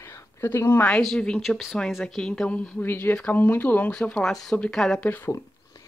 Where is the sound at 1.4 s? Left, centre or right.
Centre.